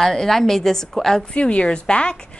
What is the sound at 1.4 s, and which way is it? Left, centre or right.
Speech, left.